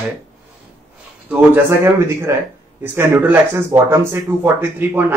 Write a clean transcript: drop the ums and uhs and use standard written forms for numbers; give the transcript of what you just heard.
है। तो जैसा कि हमें दिख रहा है, इसका neutral axis bottom से 243.9